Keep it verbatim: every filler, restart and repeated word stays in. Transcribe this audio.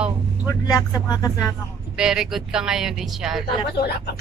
Good luck sa mga kasama ko. Very good ka ngayon, inshallah. Tapos wala pang.